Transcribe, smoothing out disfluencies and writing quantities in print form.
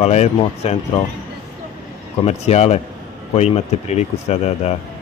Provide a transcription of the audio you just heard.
Palermo Centro Commerciale, koji imate priliku sada da